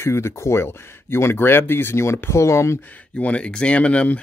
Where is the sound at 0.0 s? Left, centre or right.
Left.